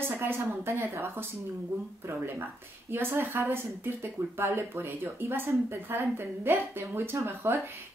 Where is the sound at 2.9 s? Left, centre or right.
Right.